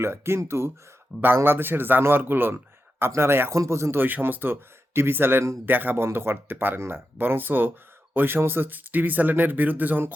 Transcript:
কিন্তু বাংলাদেশের জানোয়ারগুলো আপনারা এখন পর্যন্ত ওই সমস্ত টিভি চ্যানেল দেখা বন্ধ করতে পারেন না। বরঞ্চ ওই সমস্ত টিভি চ্যানেলের বিরুদ্ধে যখন।